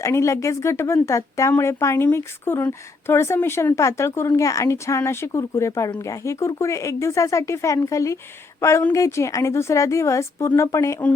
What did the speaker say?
आणि लगेच घट बनतात. त्यामुळे पाणी मिक्स करून थोडंसं मिश्रण पातळ करून घ्या आणि छान असे कुरकुरे पाडून घ्या. हे कुरकुरे एक दिवसासाठी फॅनखाली वाळवून घ्यायची आणि दुसऱ्या दिवस पूर्णपणे.